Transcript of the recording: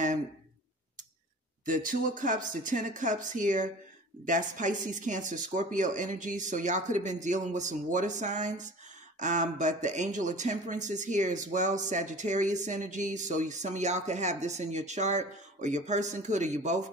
And the Two of Cups, the Ten of Cups here, that's Pisces, Cancer, Scorpio energy. So y'all could have been dealing with some water signs. But the Angel of Temperance is here as well, Sagittarius energy. So some of y'all could have this in your chart, or your person could, or you both.